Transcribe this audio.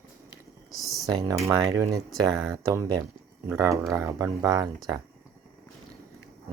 ใส่หน่อไม้ด้วยนะจ๊ะต้มแบบ ราวๆบ้านๆจ้ะ